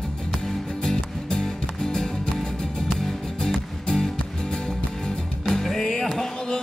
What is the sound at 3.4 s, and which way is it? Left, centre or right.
Music, centre.